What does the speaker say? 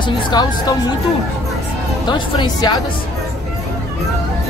Dos carros estão muito tão diferenciadas.